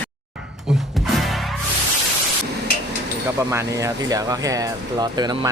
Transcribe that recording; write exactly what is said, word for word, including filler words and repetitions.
นี่ก็ประมาณนี้ครับที่เหลือก็แค่รอเติมน้ำมัน